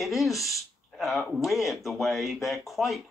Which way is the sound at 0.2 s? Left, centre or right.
Centre.